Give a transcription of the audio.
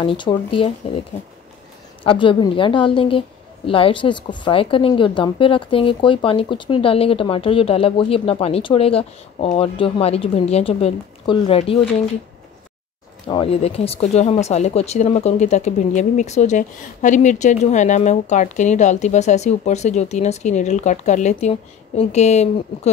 पानी छोड़ दिया, ये देखें। अब जो है भिंडियाँ डाल देंगे, लाइट से इसको फ्राई करेंगे और दम पे रख देंगे। कोई पानी कुछ भी नहीं डालेंगे, टमाटर जो डाला वही अपना पानी छोड़ेगा और जो हमारी जो भिंडियाँ जो बिल्कुल रेडी हो जाएंगी। और ये देखें इसको जो है मसाले को अच्छी तरह मैं करूँगी ताकि भिंडियाँ भी मिक्स हो जाएं। हरी मिर्चें जो है ना मैं वो काट के नहीं डालती, बस ऐसे ऊपर से जो होती है ना उसकी नीडल कट कर लेती हूँ, क्योंकि।